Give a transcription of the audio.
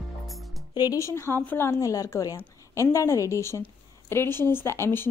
Radiation harmful ആണെന്ന് എല്ലാവർക്കും അറിയാം. എന്താണ് radiation? Radiation is the emission.